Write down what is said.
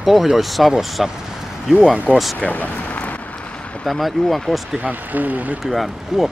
Pohjois-Savossa Juankoskella. Ja tämä Juankoskihan kuuluu nykyään.